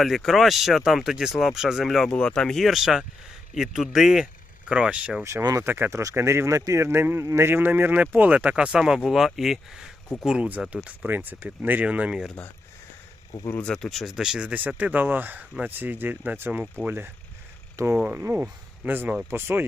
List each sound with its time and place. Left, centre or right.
0.0 s speech: centre
2.1 s speech: centre
5.2 s speech: right
6.0 s speech: right; by 12.2 s centre
13.5 s speech: centre
13.7 s speech: centre; by 19.6 s right